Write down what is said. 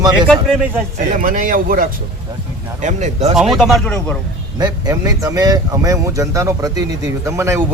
એક જ પ્રેમિસ છે. એટલે મને અહીંયા ઊભો રાખશો એમ નહીં, 10 હું તમારી જોડે ઉભો રહું. નહીં, એમ નહીં, તમે, અમે, હું જનતાનો પ્રતિનિધિ છું, તમે મને ઊભો.